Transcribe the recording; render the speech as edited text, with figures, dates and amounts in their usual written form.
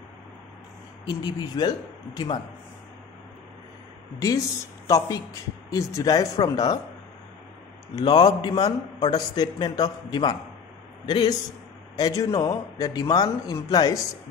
Individual demand. This topic is derived from the law of demand or the statement of demand. That is, as you know, the demand implies